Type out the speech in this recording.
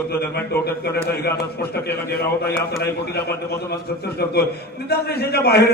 दरम्यान टोटल करण्याचा इरादा स्पष्ट केला गेला होता. या चढाईपटीच्या माध्यमातून सक्सेस करतोय. निदान रेषेच्या बाहेर.